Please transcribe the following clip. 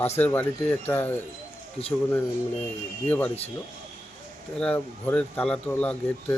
পাশের বাড়িতে একটা কিছুক্ষণের মানে বিয়ে বাড়ি ছিল, তো এরা ঘরের তালা টালা গেট।